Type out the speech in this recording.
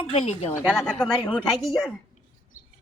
પેલી ગયો. પેલા ધક્કો મારી હું થાકી ગયો ને.